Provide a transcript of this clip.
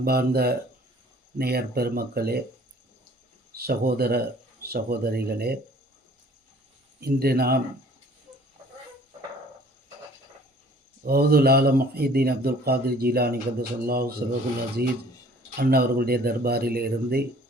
அன்பார்ந்த நேயர் பெருமக்களே, சகோதர சகோதரிகளே, இன்று நாம் கௌதுல் ஆலம் முஹியுத்தீன் அப்துல் காதிர் ஜீலானி கத்தசல்லாஹு சரஹுல் அசீஸ் அண்ணவர்களுடைய தர்பாரிலிருந்து.